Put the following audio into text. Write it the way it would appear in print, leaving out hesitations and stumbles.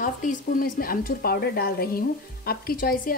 Half tea spoon मैं इसमें अमचूर powder डाल रही हूँ, आपकी चॉइस है।